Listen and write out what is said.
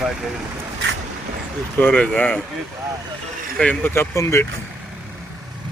స్టోరేజా? అంటే ఇంత చెత్త ఉంది.